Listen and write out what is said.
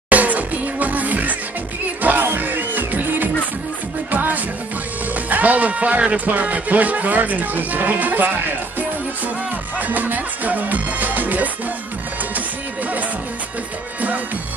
So be wise and keep on reading the signs of my body. Call the fire department. Busch Gardens is on fire. Feel your pull. Come on, let's go. Real slow. Don't you see, baby, I see it's perfect.